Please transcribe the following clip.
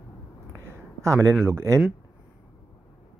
هعمل هنا log in.